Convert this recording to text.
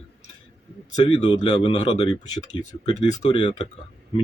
Це відео для виноградарів-початківців. Передісторія така.